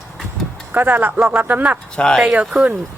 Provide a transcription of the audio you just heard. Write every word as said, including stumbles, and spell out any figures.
ก็จะรองรับน้ำหนัก ใช่ ได้เยอะขึ้น